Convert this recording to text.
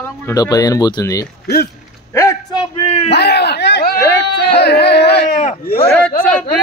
115 పోతుంది. 120. 120.